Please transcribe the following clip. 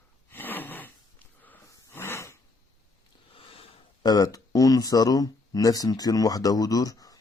Evet, unsaru nefsi mütekellim vahdehudur.